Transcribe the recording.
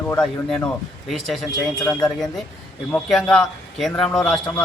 కూడా union registration చేయించడం జరిగింది. ముఖ్యంగా కేంద్రంలో రాష్ట్రంలో.